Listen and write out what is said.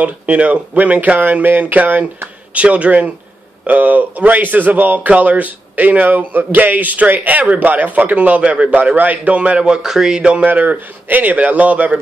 You know, womenkind, mankind, children, races of all colors, you know, gay, straight, everybody. I fucking love everybody, right? Don't matter what creed, don't matter any of it. I love everybody.